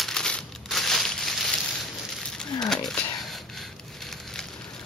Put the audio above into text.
All right.